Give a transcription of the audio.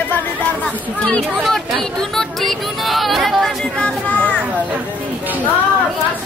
Tea, do not tea, do not tea, do not.